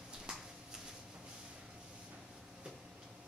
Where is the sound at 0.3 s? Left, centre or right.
Centre.